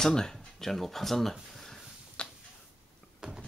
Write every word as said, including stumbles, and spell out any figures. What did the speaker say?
General Patton.